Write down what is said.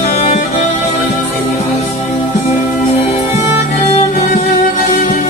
(no speech)